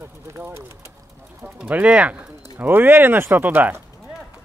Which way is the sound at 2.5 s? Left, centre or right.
Right.